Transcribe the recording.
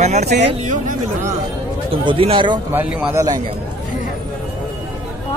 नर चाहिए? तुम खुद ही ना रहो, तुम्हारे लिए मादा लाएंगे हम।